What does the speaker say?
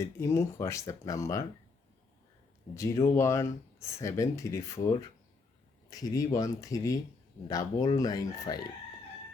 Imo WhatsApp number 01734313995।